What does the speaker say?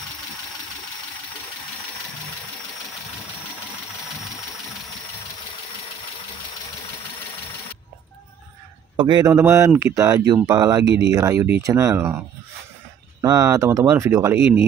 Oke teman-teman, kita jumpa lagi di Rayudi Channel. Nah teman-teman, video kali ini